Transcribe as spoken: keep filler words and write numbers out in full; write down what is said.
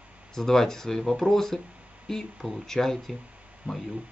Задавайте свои вопросы и получайте мою.